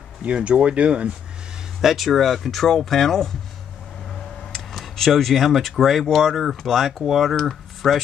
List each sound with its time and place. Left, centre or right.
0.2 s speech: right
1.8 s speech: centre
4.5 s speech: centre